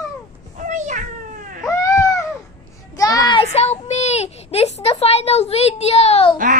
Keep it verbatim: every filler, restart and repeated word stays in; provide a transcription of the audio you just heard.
Ah! Guys, help me! This is the final video!